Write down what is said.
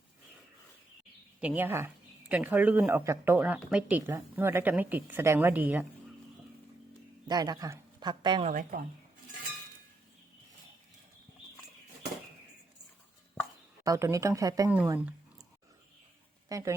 อย่างเงี้ยค่ะ จนเขาลื่นออกจากโต๊ะแล้วไม่ติดแล้ว นวดแล้วจะไม่ติดแสดงว่าดีแล้ว ได้แล้วค่ะ พักแป้งเราไว้ก่อน เปาตัวนี้ต้องใช้แป้งนวล แป้งตัว